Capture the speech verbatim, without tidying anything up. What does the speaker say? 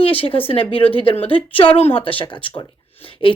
নিয়ে শেখ হাসিনা বিরোধীদের মধ্যে চরম হতাশা কাজ করে। এই।